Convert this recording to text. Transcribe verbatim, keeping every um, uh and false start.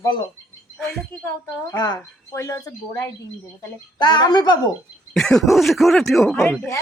বলো। কইলো কি কও তো? হ্যাঁ। কইলো হচ্ছে গোড়ায় ডিম দেবে, তাহলে তা আমি পাবো। বলছে ঘোড়া ডিম পাবে।